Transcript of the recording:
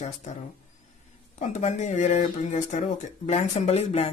చేస్తారు, కొంతమంది వేరే రిప్రజెంట్ చేస్తారు. Okay, blank symbol is blank.